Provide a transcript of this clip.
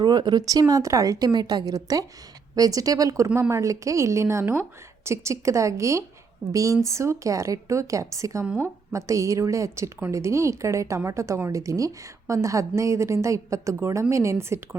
ರುಚಿ ಮಾತ್ರ ಅಲ್ಟಿಮೇಟ್ ಆಗಿರುತ್ತೆ. ವೆಜಿಟೇಬಲ್ ಕುರ್ಮ ಮಾಡಲಿಕ್ಕೆ ಇಲ್ಲಿ ನಾನು ಚಿಕ್ಕ ಚಿಕ್ಕದಾಗಿ beans, carrot, capsicum ಮತ್ತು ಈರುಳ್ಳಿ ಹಚ್ಚಿಟ್ಕೊಂಡಿದ್ದೀನಿ. ಈ ಕಡೆ ಟೊಮೊಟೊ ತೊಗೊಂಡಿದ್ದೀನಿ. ಒಂದು 15ರಿಂದ 20 ಗೋಡಂಬಿ ನೆನೆಸಿಟ್ಕೊಂಡು.